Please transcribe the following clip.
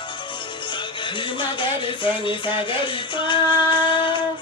రి మగరి సని సగరి పా.